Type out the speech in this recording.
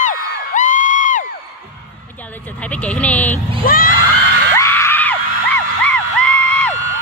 Bây giờ là trở thấy cái kỹ nè.